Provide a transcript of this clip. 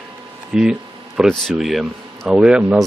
І працює. Але в нас